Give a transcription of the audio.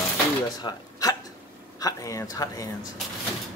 Ooh, that's hot. Hot! Hot hands, hot hands.